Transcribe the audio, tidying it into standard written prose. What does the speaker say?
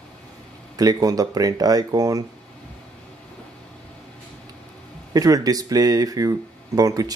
Click on the print icon. It will display if you want to